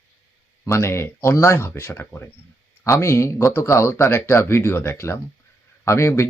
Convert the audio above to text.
মানে অন্যায় হবে সেটা করেন। আমি গতকাল তার একটা ভিডিও দেখলাম। আমি।